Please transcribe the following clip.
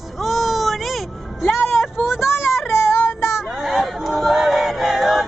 1 y la de fútbol es redonda. La de fútbol es redonda.